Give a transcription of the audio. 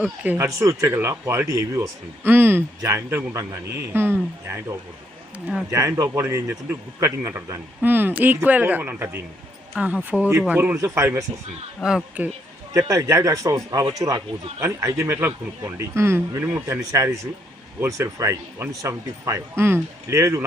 ఖర్చు వచ్చేకల్లా quality heavy వస్తుంది. Joint అనుకుంటాం కానీ జాయింట్ అవ్వకూడదు. జాయింట్ అవ్వకూడదు. ఏం చేస్తుంటే గుడ్ కటింగ్ అంటారు దాన్ని. ఈక్వల్ గా. 4 1 అంటారు దీన్ని. ఈ 4 1. 4 1 5 మీటర్స్ వస్తుంది. చెప్పారు, జాయింట్ ఎక్స్ట్రా రావచ్చు, రాకపోవచ్చు, కానీ 5 మీటర్లు కొనుక్కోండి. Minimum 10 saris, wholesale price 175. లేదు.